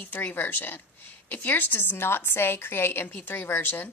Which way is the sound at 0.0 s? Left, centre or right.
Left.